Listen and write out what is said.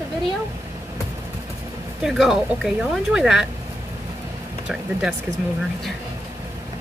The video. There you go. Okay, y'all enjoy that. Sorry, the desk is moving right there.